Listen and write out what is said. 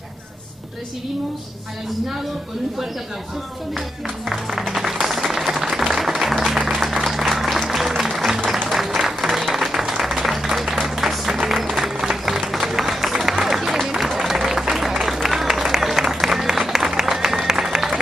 Recibimos al alumnado con un fuerte aplauso.